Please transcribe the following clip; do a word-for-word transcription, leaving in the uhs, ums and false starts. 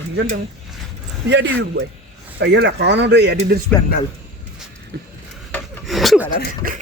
જો ને તમે એટીટ્યુડ બોય અહીંયા લખવાનો તો એટીટ્યુડ સ્પેન્ડલ.